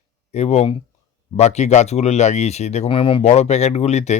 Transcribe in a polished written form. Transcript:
এবং বাকি গাছগুলো লাগিয়েছি। দেখুন, এবং বড় প্যাকেটগুলিতে।